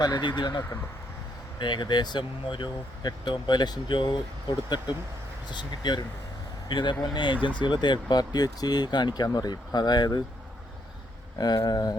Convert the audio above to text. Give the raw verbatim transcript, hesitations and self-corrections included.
പല രീതിയിലാണ് വെക്കേണ്ടത്. ഏകദേശം ഒരു എട്ട് ഒമ്പത് ലക്ഷം രൂപ കൊടുത്തിട്ടും പൊസഷൻ കിട്ടിയവരുണ്ട്. പിന്നെ ഇതേപോലെ തന്നെ ഏജൻസികൾ തേർഡ് പാർട്ടി വെച്ച് കാണിക്കാമെന്ന് പറയും. അതായത്.